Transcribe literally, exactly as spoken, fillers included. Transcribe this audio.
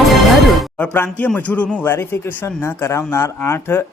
Bharuch. પ્રાંતીય મજૂરોનું verification ન કરાવનાર આઠ.